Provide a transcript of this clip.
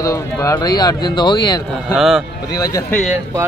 तो बढ़ रही है, 8 दिन तो हो गए हैं इसको। हाँ। उसी वजह से ये।